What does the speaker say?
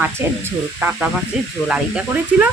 মাছের ঝোল, কাতলা মাছের ঝোল। আর এটা করেছিল।